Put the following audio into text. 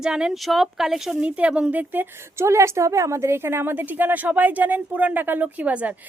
জানেন সব কালেকশন নিতে এবং দেখতে চলে আসতে হবে আমাদের এখানে। আমাদের ঠিকানা সবাই জানেন, পুরান ঢাকা লক্ষ্মীবাজার।